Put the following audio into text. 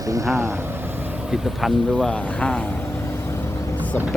ถึง5ผลิตภัณฑ์หรือว่า5สเป